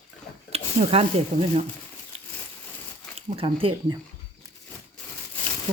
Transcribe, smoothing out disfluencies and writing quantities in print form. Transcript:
มีมะขามเทศตรงนี้เนาะ มะขามเทศเนี่ย